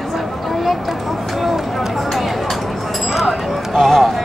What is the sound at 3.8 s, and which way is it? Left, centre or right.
Run, centre.